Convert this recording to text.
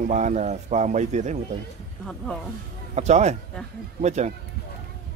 បានស្វាមីទៀតទេមើលទៅ? អត់ផង។ អត់ចង់ទេ? មិនចឹង?